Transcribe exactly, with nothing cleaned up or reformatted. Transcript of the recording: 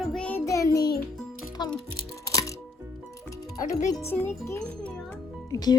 Arabayı deneyeyim. Tamam. Araba içine girmiyor. Gir.